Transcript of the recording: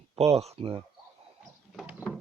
Пахне.